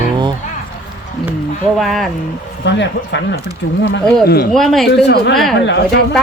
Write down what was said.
เพราะว่า ตอนแรกเพิ่นฝันน่ะเพิ่นจูงงัวมา เออ จูงงัวมาให้ ตื่นขึ้นมา ข่อยได้